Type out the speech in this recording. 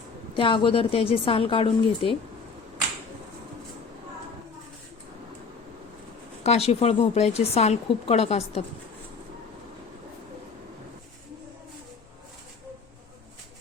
त्या अगोदर त्याची साल काढून घेते. काशीफळ भोपळ्याचे साल खूप कडक असतात.